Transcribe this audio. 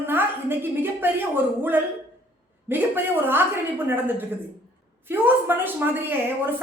இன்னைக்கு மிகப்பெரிய ஒரு ஊழல், மிகப்பெரிய ஒரு ஆக்கிரமிப்பு நடந்துட்டு இருக்குது. ஃபியூஸ் மனுஷ் மாதிரியே ஒரு